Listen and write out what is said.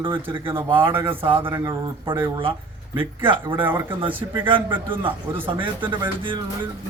കൊണ്ടുവച്ചിരിക്കുന്ന വാടക സാധനങ്ങൾ ഉൾപ്പെടെയുള്ള മിക്ക ഇവിടെ അവർക്ക് നശിപ്പിക്കാൻ പറ്റുന്ന ഒരു സമയത്തിന്റെ പരിധിയിലുള്ളിൽ.